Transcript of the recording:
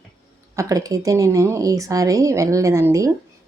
అక్కడికైతే నేను ఈసారి వెళ్ళలేదండి.